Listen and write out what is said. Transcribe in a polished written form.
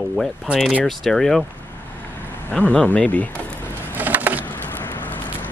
Wet Pioneer stereo? I don't know, maybe.